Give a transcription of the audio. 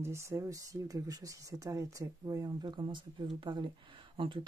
Décès aussi, ou quelque chose qui s'est arrêté. Vous voyez un peu comment ça peut vous parler. En tout